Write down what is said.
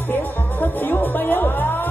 เสียงถ้าผิวไปเร็ว